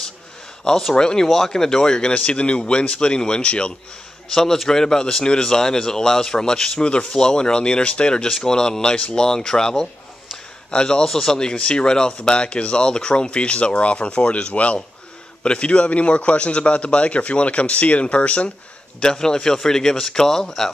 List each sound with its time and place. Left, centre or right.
0.9 s speech: centre
4.3 s a man's voice: centre; by 18.5 s left
18.9 s speech: centre